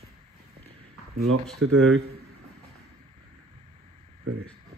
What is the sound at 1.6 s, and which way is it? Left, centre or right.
Speech, right.